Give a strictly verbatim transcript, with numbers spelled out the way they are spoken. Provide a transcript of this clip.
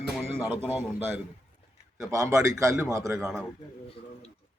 മുന്നിൽ നടത്തണമെന്നുണ്ടായിരുന്നു. പക്ഷെ പാമ്പാടി കല്ല് മാത്രമേ കാണാവൂ.